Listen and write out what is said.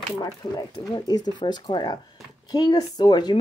For my collective, what is the first card out? King of Swords. You